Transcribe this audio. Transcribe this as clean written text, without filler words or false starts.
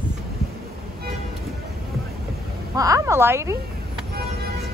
Well, I'm a lady.